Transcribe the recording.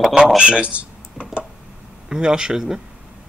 Потом А6. Ну и А6, да?